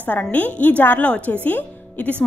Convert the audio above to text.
చేస్తారండి. ఈ జార్లో వచ్చేసి ఇది.